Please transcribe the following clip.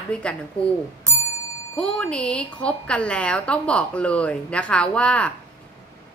ด้วยกันทั้งคู่ คู่นี้คบกันแล้วต้องบอกเลยนะคะว่า